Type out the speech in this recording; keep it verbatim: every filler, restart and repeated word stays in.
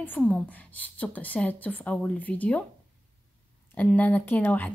فمهم. شفتوا شاهدتوا في أول الفيديو اننا كاينه واحد.